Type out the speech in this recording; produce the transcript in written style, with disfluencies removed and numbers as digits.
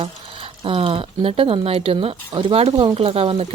എന്നിട്ട് നന്നായിട്ടൊന്ന് ഒരുപാട് ബ്രൗൺ കളറാവാൻ.